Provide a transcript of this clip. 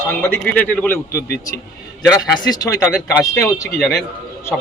সাংবাদিক রিলেটেড বলে উত্তর দিচ্ছি। যারা ফ্যাসিস্ট হয় তাদের কাজটা হচ্ছে কি জানেন, সব।